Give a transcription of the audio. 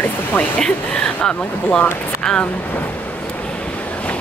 Is the point? I'm like blocked.